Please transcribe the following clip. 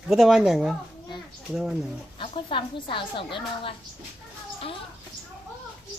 บ่ได้ว่าหยังนะ บ่ได้ว่าหยัง เอา ค่อยฟังผู้สาวสองเอื้อน้องว่า อ้าย